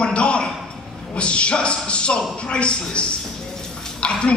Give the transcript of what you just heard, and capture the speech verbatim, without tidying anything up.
Daughter was just so priceless. I threw